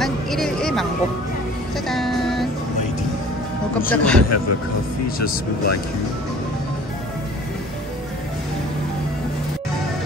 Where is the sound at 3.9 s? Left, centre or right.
Centre.